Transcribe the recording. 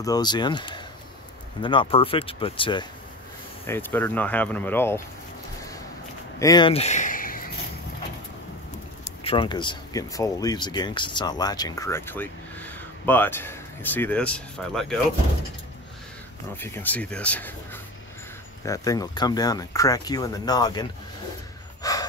Those in, and they're not perfect, but hey, it's better than not having them at all. And trunk is getting full of leaves again because it's not latching correctly. But you see this, if I let go, I don't know if you can see this, that thing will come down and crack you in the noggin.